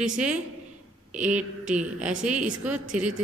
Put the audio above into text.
से 80, ऐसे ही इसको 3।